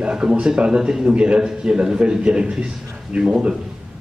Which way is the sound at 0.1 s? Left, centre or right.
Centre.